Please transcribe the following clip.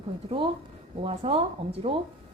포인트로 모아서 엄지로.